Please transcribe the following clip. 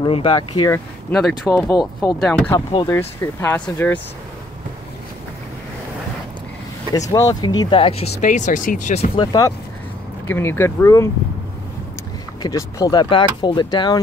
Room back here. Another 12-volt fold down cup holders for your passengers. As well, if you need that extra space, our seats just flip up, giving you good room. You can just pull that back, fold it down.